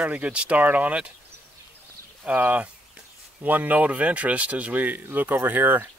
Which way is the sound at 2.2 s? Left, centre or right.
Right.